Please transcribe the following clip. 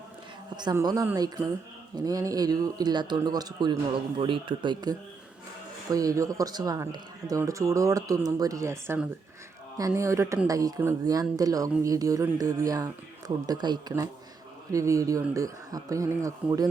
അപ്പോൾ സംഭവം നന്നായിക്കണ്. ഇനി ഞാൻ എരിവ് ഇല്ലാത്തതുകൊണ്ട് കുറച്ച് കുരുമുളകും പൊടി ഇട്ടിട്ടേക്ക്. അപ്പോൾ എരിവൊക്കെ കുറച്ച് വേണ്ടേ, അതുകൊണ്ട് ചൂടോടെ തിന്നുമ്പോൾ ഒരു രസമാണത്. ഞാൻ ഒരു വട്ടം ഉണ്ടാക്കിക്കണത്, ഞാൻ എന്റെ ലോങ് വീഡിയോയിലുണ്ട് ഇത്, ഞാൻ ഫുഡ് കഴിക്കണ ഒരു വീഡിയോ ഉണ്ട്. അപ്പോൾ ഞാൻ നിങ്ങൾക്കും കൂടി.